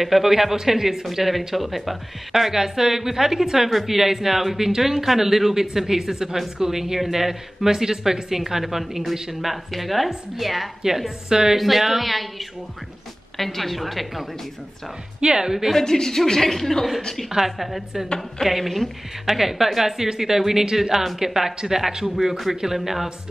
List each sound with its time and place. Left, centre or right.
0.0 s a woman's voice: centre
11.2 s a woman's voice: centre
11.5 s speech: centre
13.4 s speech: centre
15.1 s a woman's voice: right
15.8 s speech: centre
17.6 s a woman's voice: centre